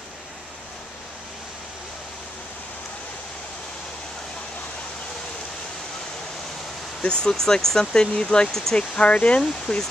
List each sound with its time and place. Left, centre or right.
7.0 s speech: centre
8.5 s speech: centre
8.7 s speech: left
9.4 s speech: centre